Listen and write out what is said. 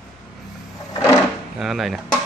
Đó, này nè.